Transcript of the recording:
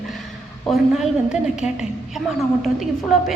ஒரு நாள் வந்து நான் கேட்டேன், ஏம்மா நான் உன்ட்ட வந்து இவ்வளோ.